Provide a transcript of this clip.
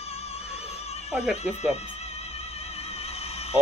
I got goosebumps.